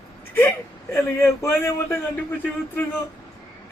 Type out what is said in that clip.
எனக்கு என் குழந்தைய மட்டும் கண்டுபிடிச்சி கொடுத்துருங்க.